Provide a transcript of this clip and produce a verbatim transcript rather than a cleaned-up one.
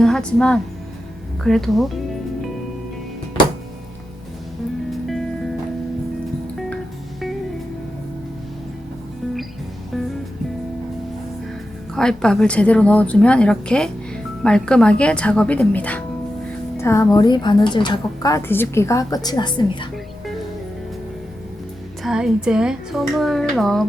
하지만 그래도 가위밥을 제대로 넣어주면 이렇게 말끔하게 작업이 됩니다. 자, 머리 바느질 작업과 뒤집기가 끝이 났습니다. 자, 이제 솜을 넣어.